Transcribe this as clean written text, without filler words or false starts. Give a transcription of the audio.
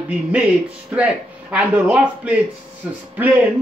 be made straight, and the rough places plain.